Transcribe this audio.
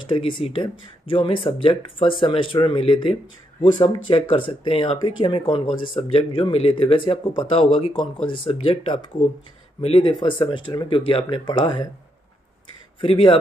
की सीट है, जो हमें subject first semester में मिले थे वो सब चेक कर सकते हैं यहाँ पे कि हमें कौन कौन से सब्जेक्ट जो मिले थे। वैसे आपको पता होगा कि कौन कौन से सब्जेक्ट आपको मिले थे फर्स्ट सेमेस्टर में, क्योंकि आपने पढ़ा है। फिर भी आप।